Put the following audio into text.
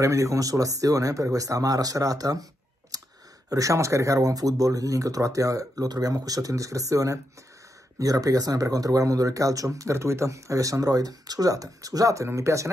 Premio di consolazione per questa amara serata. Riusciamo a scaricare OneFootball, il link lo troviamo qui sotto in descrizione. Migliore applicazione per quanto riguarda il mondo del calcio, gratuita, iOS Android. Scusate, scusate, non mi piace.